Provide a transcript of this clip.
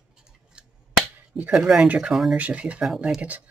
You could round your corners if you felt like it.